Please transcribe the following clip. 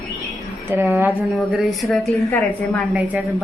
तर अजून वगैरे सगळं क्लीन करायचं आहे, मांडायचं अजून.